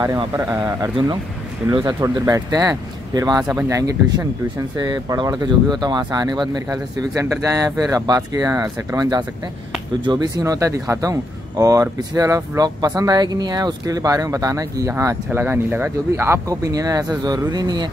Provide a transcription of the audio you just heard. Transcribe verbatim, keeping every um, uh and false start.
रहे हैं वहाँ पर अर्जुन लोग, इन लोगों के साथ थोड़ी देर बैठते हैं, फिर वहाँ से अपन जाएंगे ट्यूशन। ट्यूशन से पढ़ वढ़ के जो भी होता है वहाँ से आने के बाद मेरे ख्याल से सिविक सेंटर जाएँ या फिर अब्बास के यहाँ सेक्टर वन जा सकते हैं। तो जो भी सीन होता है दिखाता हूँ। और पिछले वाला व्लॉग पसंद आया कि नहीं आया उसके लिए बारे में बताना कि यहाँ अच्छा लगा नहीं लगा, जो भी आपका ओपिनियन है, ऐसा ज़रूरी नहीं है।